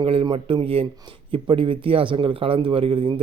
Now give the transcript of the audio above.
மட்டும் ஏன் இப்படி வித்தியாசங்கள் கலந்து வருகிறது? இந்த.